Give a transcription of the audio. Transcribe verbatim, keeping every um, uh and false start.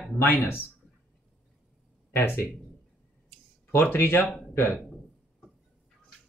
Minus ऐसे four three जा twelve.